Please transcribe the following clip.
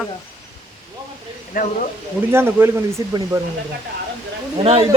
என்ன ப்ரோ? முடிஞ்சால் அந்த கோயிலுக்கு வந்து விசிட் பண்ணி பாருங்க ப்ரோ. ஏன்னா.